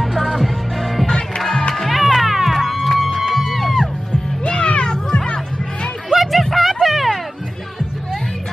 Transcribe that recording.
Yeah! Yeah! What just happened?